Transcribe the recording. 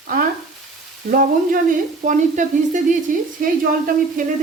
আর লবণ জলে পনিরটা ভিজতে দিয়েছি, সেই জলটা আমি ফেলে।